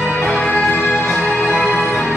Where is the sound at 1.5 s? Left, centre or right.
Right.